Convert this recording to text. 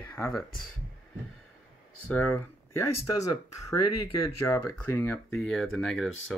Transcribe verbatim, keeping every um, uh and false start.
Have it. So the ice does a pretty good job at cleaning up the, uh, the negatives so